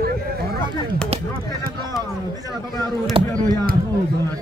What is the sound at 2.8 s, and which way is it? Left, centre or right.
Speech, centre.